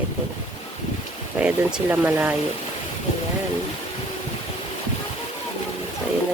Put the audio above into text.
Ito. Kaya doon sila malayo. Ayan. So, ayun na.